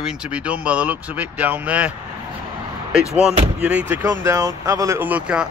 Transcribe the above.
To be done by the looks of it down there. It's one you need to come down, have a little look at.